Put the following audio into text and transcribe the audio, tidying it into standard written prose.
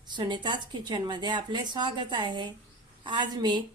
सुनीताज किचनमध्ये आपले स्वागत आहे. आज मी